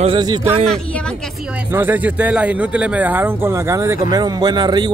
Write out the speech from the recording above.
No sé si ustedes, y llevan quesillo eso. No sé si ustedes las inútiles me dejaron con las ganas de comer un buen arriba.